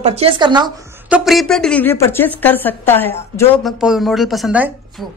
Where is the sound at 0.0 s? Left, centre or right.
Centre.